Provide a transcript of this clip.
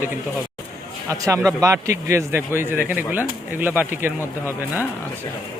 কিন্তু হবে। আচ্ছা, আমরা বাটিক ড্রেস দেখবো। এই যে দেখেন, এগুলা এগুলা বাটিকের মধ্যে হবে না? আচ্ছা।